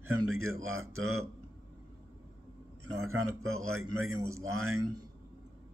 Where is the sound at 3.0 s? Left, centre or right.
Right.